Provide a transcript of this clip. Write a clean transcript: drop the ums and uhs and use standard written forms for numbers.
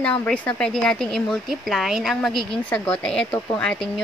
Numbers na pwede nating i-multiply, ang magiging sagot ay ito pong ating